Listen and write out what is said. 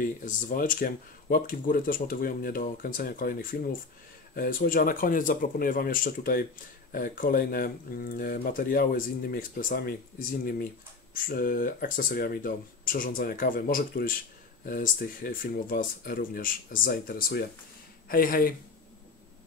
Z dzwoneczkiem. Łapki w górę też motywują mnie do kręcenia kolejnych filmów. Słuchajcie, a na koniec zaproponuję Wam jeszcze tutaj kolejne materiały z innymi ekspresami, z innymi akcesoriami do przyrządzania kawy. Może któryś z tych filmów Was również zainteresuje. Hej, hej!